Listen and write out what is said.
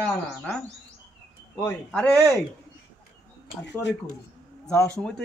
না না ওই আরে আর তোরে কই যাওয়ার সময় তো।